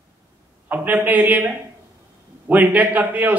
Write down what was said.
अपने अपने एरिया में, वो इंटैक्ट करती है।